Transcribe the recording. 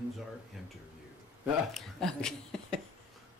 Our interview. Okay.